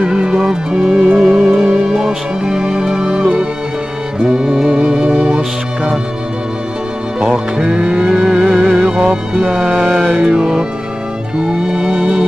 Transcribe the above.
Mors lille mors skat og kære plejer du.